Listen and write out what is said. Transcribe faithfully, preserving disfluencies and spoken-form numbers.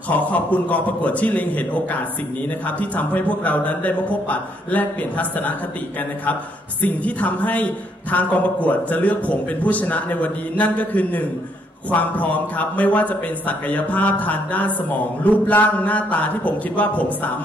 ขอขอบคุณกองประกวดที่เล็งเห็นโอกาสสิ่งนี้นะครับ ที่ทำให้พวกเรานั้นได้มาพบปะแลกเปลี่ยนทัศนคติกันนะครับ สิ่งที่ทำให้ทางกองประกวดจะเลือกผมเป็นผู้ชนะในวันนี้นั่นก็คือหนึ่งความพร้อมครับ ไม่ว่าจะเป็นศักยภาพทางด้านสมอง รูปร่างหน้าตาที่ผมคิดว่าผมสามารถ